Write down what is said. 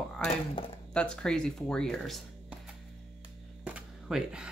That's crazy, 4 years. Wait.